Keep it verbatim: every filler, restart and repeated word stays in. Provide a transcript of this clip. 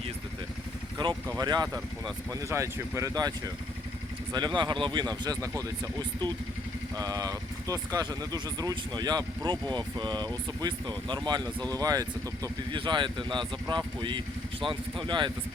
Їздити. Коробка варіатор у нас з понижаючою передачею. Заливна горловина вже знаходиться ось тут. Е, Хтось скаже, не дуже зручно. Я пробував е, особисто, нормально заливається. Тобто під'їжджаєте на заправку і шланг вставляєте.